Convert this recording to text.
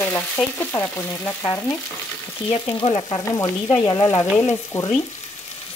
El aceite para poner la carne. Aquí ya tengo la carne molida, ya la lavé, la escurrí.